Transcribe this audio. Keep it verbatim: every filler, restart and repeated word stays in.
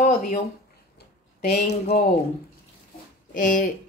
Sodio, tengo eh,